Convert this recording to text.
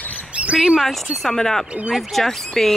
Pretty much to sum it up, we've just been